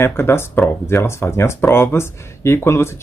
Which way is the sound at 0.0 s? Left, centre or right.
Left.